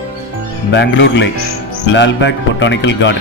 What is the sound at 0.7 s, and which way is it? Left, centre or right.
Speech, left.